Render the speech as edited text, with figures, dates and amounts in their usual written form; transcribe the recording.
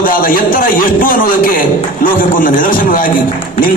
ಎತ್ತರ ಎಷ್ಟು ಅನ್ನೋದಕ್ಕೆ ಲೋಕಕ್ಕೊಂದು ನಿದರ್ಶನವಾಗಿ.